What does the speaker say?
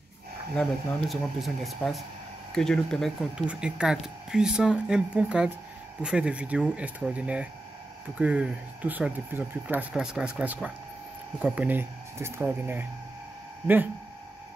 Là maintenant, nous aurons besoin d'espace. Que Dieu nous permette qu'on trouve un cadre puissant, un bon cadre pour faire des vidéos extraordinaires, pour que tout soit de plus en plus classe, classe, classe, classe, quoi. Vous comprenez? C'est extraordinaire. Bien.